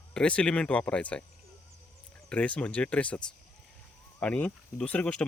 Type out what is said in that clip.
Trace element वापरायचा आहे. Trace म्हणजे ट्रेसच. आणि दुसरी गोष्ट.